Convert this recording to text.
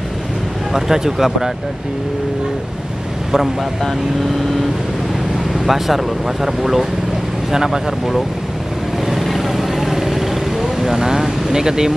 Wardah juga berada di perempatan pasar lur, Pasar Pulo. Di sana Pasar Pulo. Di sana, ini ke timur.